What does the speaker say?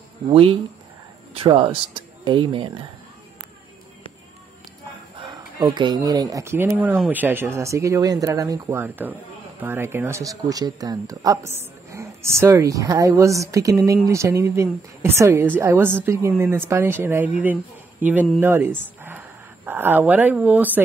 We trust. Amen. Ok, miren, aquí vienen unos muchachos, así que yo voy a entrar a mi cuarto para que no se escuche tanto. Ups. Sorry, I was speaking in English and I didn't. Sorry, I was speaking in Spanish and I didn't even notice. What I will say.